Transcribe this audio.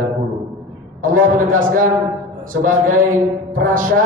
Allah menegaskan sebagai prasyarat.